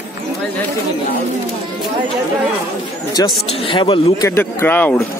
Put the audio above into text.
Just have a look at the crowd.